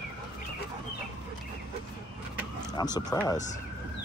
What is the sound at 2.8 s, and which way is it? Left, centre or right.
Speech, centre.